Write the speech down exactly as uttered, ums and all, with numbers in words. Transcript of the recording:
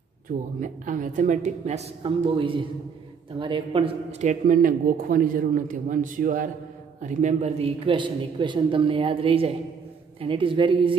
જુઓ, મેં આ મેથેમેટિક મેથ્સ આમ બહુ ઇઝી, તમારે એક પણ સ્ટેટમેન્ટને ગોખવાની જરૂર નથી. Once you are remember the equation, equation તમને યાદ રહી જાય, and it is very easy.